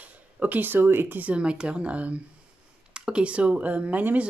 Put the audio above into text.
Okay, so it is my turn. Okay, so my name is